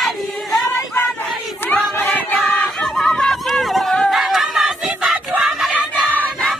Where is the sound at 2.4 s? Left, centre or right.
Centre.